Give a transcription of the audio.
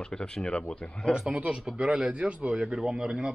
Можно сказать, вообще не работаем. Потому что мы тоже подбирали одежду, я говорю, вам, наверное, не надо.